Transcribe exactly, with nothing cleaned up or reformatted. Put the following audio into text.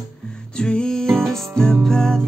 Three is the path.